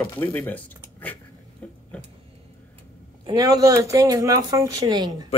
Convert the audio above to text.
Completely missed. And now the thing is malfunctioning.